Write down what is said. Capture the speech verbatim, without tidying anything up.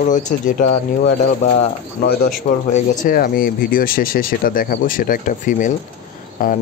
রয়েছে যেটা new adult বা নয় দশ পর হয়ে গেছে, আমি ভিডিও শেষে সেটা দেখাবো। সেটা একটা ফিমেল।